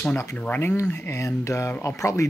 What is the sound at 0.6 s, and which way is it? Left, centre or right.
Speech, left.